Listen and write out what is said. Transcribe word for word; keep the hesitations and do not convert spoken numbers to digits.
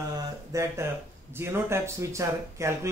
That genotypes which are calculated.